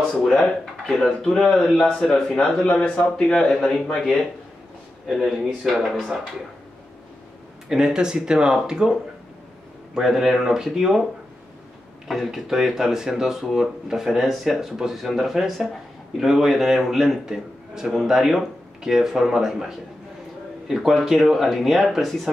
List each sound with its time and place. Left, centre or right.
0.1 s speech: centre
5.0 s speech: centre
7.7 s speech: centre
9.9 s speech: centre
12.1 s speech: centre